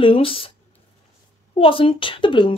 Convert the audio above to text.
Blooms wasn't the blooms.